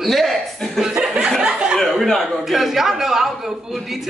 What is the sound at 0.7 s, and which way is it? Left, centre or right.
Speech, centre.